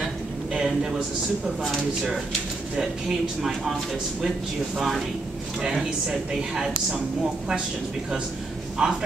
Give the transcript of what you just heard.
And there was a supervisor that came to my office with Giovanni, and he said they had some more questions because after